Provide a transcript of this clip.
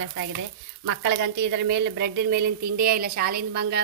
ಆಗಿದೆ. ಮಕ್ಕಳಿಗಂತೂ ಇದರ ಮೇಲೆ ಬ್ರೆಡ್ಡಿನ ಮೇಲಿನ ತಿಂಡಿಯೇ ಇಲ್ಲ. ಶಾಲೆಯಿಂದ.